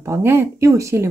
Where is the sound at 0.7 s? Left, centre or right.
Right.